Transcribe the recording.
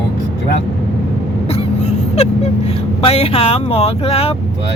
ครับ ไปหาหมอครับ ไป